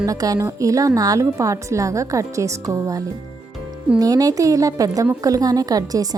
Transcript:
దొండకాయను ఇలా 4 పార్ట్స్ లాగా కట్ చేసుకోవాలి. నేనైతే ఇలా పెద్ద ముక్కలుగానే కట్ చేశాను.